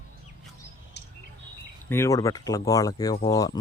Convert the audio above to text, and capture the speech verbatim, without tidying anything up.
నీళ్ళు కూడా పెట్టట్ల గోడలకి. ఒక.